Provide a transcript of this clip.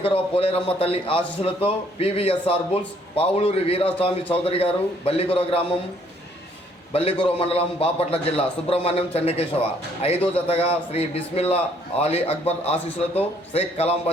పోలేరమ్మ తల్లి ఆశీస్సులతో PVSR bulls Pavuluri Veeraswamy Chowdary గారు, బల్లికురవ గ్రామం, బల్లికురవ మండలం, బాపట్ల జిల్లా, సుబ్రహ్మణ్యం చెన్నకేశవ. ఐదో జతగా శ్రీ బిస్మిల్లా అలీ అక్బర్ ఆశీస్సులతో షేక్ కలాం.